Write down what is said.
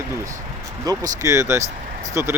Допуски десь 130.